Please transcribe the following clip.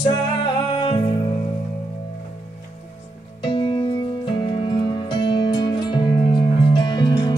Sun.